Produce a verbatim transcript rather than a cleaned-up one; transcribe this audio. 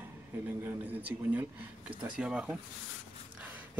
El engrane del cigüeñal que está hacia abajo.